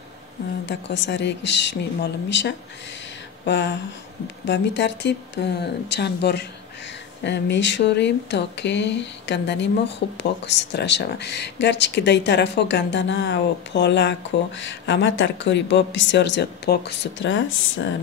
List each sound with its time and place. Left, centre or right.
0.7 s speech: left